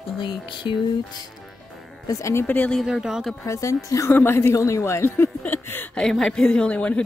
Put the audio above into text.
Really cute. Does anybody leave their dog a present? Or am I the only one? I might be the only one who